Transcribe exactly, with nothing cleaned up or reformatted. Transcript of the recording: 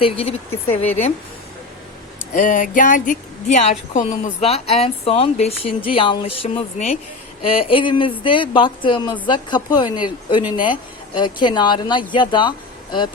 Sevgili bitki severim. Ee, geldik diğer konumuza. En son beşinci yanlışımız ne? Ee, evimizde baktığımızda kapı önüne, e, kenarına ya da e,